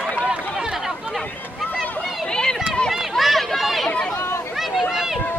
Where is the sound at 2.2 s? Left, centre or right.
Centre.